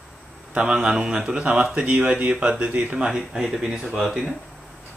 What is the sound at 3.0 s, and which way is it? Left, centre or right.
Speech, centre.